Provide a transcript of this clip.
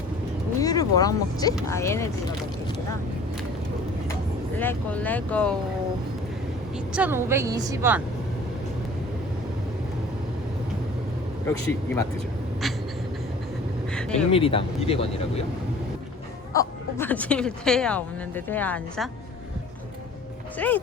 우유를 뭐랑 먹지? 아, 얘네들이랑 먹겠구나. Let's go let's go. 2,520원. 역시 이마트죠. 네. 100ml당 200원이라고요? 어, 오빠 집에 대야 없는데 대야 안 사? 쓰레기.